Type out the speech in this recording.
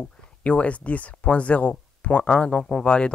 iOS 10.0.1. Donc on va aller.